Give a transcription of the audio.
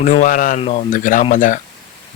ಉಣಿವಾರ ಅನ್ನೋ ಒಂದು ಗ್ರಾಮದ.